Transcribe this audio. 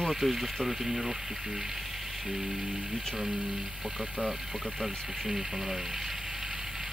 То есть до второй тренировки, то есть и вечером покатались, вообще не понравилось.